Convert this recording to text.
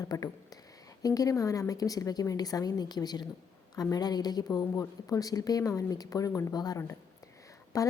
ഏർപ്പെട്ടു. എങ്കിലും അവൻ അമ്മയ്ക്കും ശില്പയ്ക്കും വേണ്ടി സമയം നീക്കി വച്ചിരുന്നു. അമ്മയുടെ അരികിലേക്ക് പോകുമ്പോൾ ഇപ്പോൾ ശില്പയും അവൻ മിക്കപ്പോഴും കൊണ്ടുപോകാറുണ്ട്. പല.